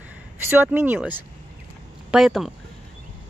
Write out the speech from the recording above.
Все отменилось. Поэтому.